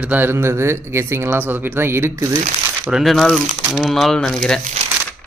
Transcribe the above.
தான் இருந்தது. கெஸ்ஸிங்கெல்லாம் சொதப்பிட்டு தான் இருக்குது. ஒரு 2 நாள் 3 நாள் நினைக்கிறேன்.